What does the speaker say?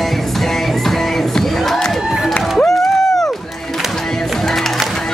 Dance, dance, dance.